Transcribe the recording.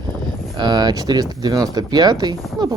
495. Ну, по